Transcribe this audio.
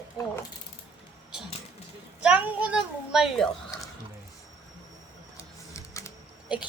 자, 짱구는 못 말려. 네.